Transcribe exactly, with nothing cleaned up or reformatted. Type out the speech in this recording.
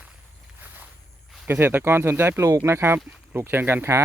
เกษตรกรสนใจปลูกนะครับ ปลูกเชิงการค้า